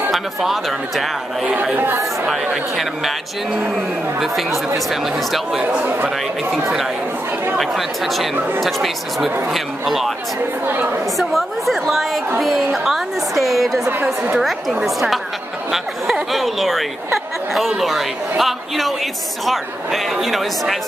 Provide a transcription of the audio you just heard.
I'm a father, I'm a dad. I can't imagine the things that this family has dealt with, but I think that I kind of touch bases with him a lot. So what was it like being on the stage as opposed to directing this time out? Oh, Lori. Oh, Lori. You know, it's hard. You know, as